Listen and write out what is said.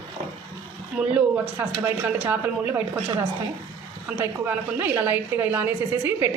ముళ్ళు వచ్చేస్తాయి బయటకు, అంటే చేపల ముళ్ళు బయటకు వచ్చేసేస్తాయి. అంత ఎక్కువగా అనకుండా ఇలా లైట్గా ఇలా అనేసేసేసి పెట్టి.